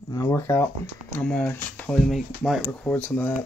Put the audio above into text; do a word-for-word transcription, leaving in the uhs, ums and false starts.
And I work out. I'm gonna probably make might record some of that.